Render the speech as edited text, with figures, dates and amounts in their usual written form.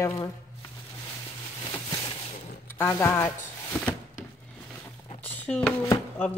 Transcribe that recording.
I got two of